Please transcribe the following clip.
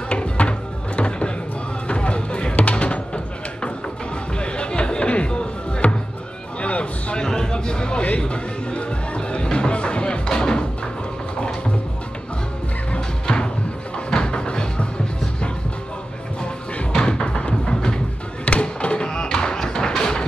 Niedobrze. Okej.